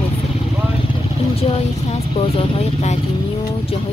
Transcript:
اینجا یکی از بازارهای قدیمی و جاهای.